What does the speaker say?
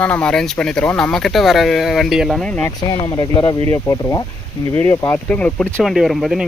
நம்ம அரேஞ்ச் பண்ணி தருவோம். நம்மக்கிட்ட வர வண்டி எல்லாமே மேக்ஸிமம் நம்ம ரெகுலராக வீடியோ போட்டுருவோம். நீங்கள் வீடியோ பார்த்துட்டு உங்களுக்கு பிடிச்ச வண்டி வரும்போது நீங்கள்